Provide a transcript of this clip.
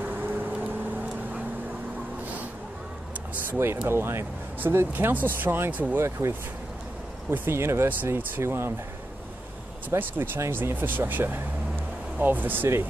Sweet, I've got a lane. So the council's trying to work with the university to basically change the infrastructure of the city.